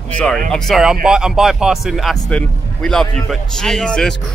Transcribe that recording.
I'm sorry, I'm bypassing Aston. We love you, but Jesus.